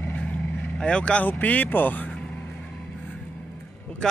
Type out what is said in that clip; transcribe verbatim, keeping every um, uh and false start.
Aí é o carro pipa, ó. O carro